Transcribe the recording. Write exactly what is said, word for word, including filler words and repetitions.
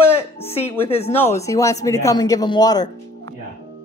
Seat with his nose. He wants me to Yeah. come and give him water. Yeah.